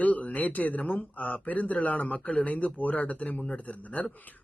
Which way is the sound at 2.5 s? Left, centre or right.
Left.